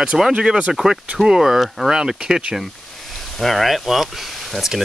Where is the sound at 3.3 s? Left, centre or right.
Centre.